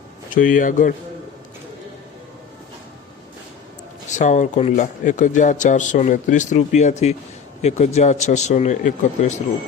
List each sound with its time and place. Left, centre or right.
0.3 s speech: left
4.1 s a man's voice: left